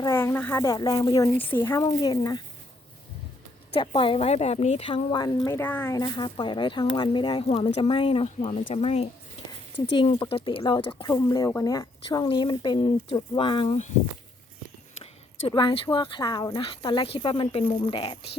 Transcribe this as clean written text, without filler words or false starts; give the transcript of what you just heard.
แรงนะคะ แดดแรงไปยน4-5 โมงเย็นนะ จะปล่อยไว้แบบนี้ทั้งวันไม่ได้นะคะ ปล่อยไว้ทั้งวันไม่ได้ หัวมันจะไหม้เนาะหัวมันจะไหม้ จริงๆ ปกติเราจะคลุมเร็วกว่านี้ช่วงนี้มันเป็นจุดวางชั่วคราวนะ ตอนแรกคิดว่ามันเป็นมุมแดดที่